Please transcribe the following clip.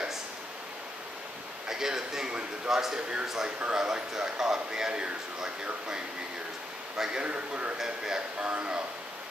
I get a thing when the dogs have ears like her, I call it bat ears or like airplane wing ears. If I get her to put her head back far enough,